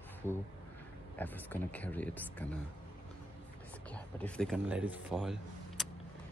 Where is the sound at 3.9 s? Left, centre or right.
Centre.